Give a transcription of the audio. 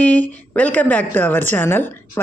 Welcome back to our channel.